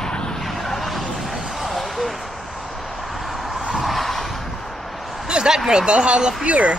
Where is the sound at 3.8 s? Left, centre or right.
Centre.